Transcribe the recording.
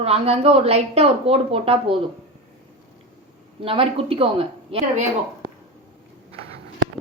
அங்கங்கே ஒரு லைட்டாக ஒரு கோடு போட்டால் போதும். இந்த மாதிரி குத்திக்கோங்க. வேகும்.